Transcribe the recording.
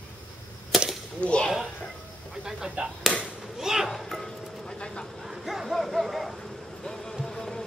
うわ。入った入った。入った。